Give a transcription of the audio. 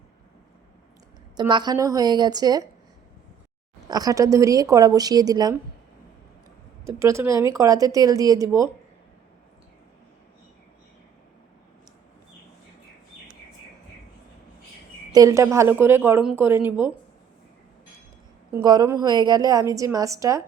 তো মাখানো হয়ে গেছে। আখাটা ধরিয়ে কড়া বসিয়ে দিলাম। তো প্রথমে আমি কড়াতে তেল দিয়ে দিব। তেলটা ভালো করে গরম করে নিব। গরম হয়ে গেলে আমি যে মাছটা